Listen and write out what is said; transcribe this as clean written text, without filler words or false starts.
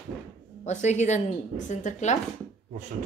Wat zeg je dan, Sinterklaas? Wat?